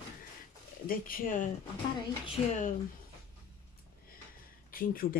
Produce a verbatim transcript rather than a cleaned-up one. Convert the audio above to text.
Deci apare aici cinciul de